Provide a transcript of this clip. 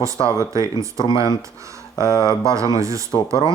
Поставити інструмент бажано зі стопором.